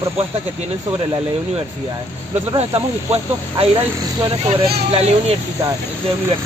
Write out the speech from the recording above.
Propuesta que tienen sobre la ley de universidades. Nosotros estamos dispuestos a ir a discusiones sobre la ley de universidades.